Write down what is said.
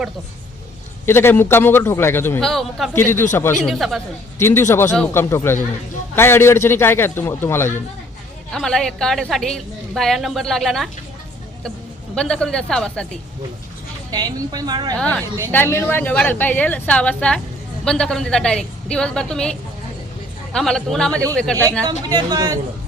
पडतो. इथं काही मुक्काम वगैरे ठोकलाय का तुम्ही? हो, मुक्काम. किती दिवसापासून? 3 दिवसापासून. 3 दिवसापासून हो. मुक्काम ठोकलाय तुम्ही. काय अडीअडचणी काय काय तुम्हाला अजून? आम्हाला एक कार्डसाठी बाया नंबर लागला ना तर बंद करून द्या 6 वाजता ती. टायमिंग पण हा, टायमिंग वाढायला पाहिजे. 6 वाजता बंद करून देतात डायरेक्ट. दिवसभर तुम्ही आम्हाला उन्हामध्ये उभे करतात ना. कम्प्युटर.